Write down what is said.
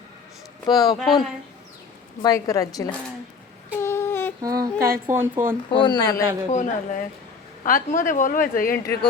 Phone bye कर आजीला. काय phone phone? Phone आलाय, फोन आलाय. आतमध्ये बोलवायचं, एंट्री.